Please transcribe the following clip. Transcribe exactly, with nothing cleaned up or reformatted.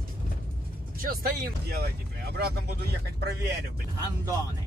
Че стоим делаете, бля? Обратно буду ехать, проверю, бля. Андоны.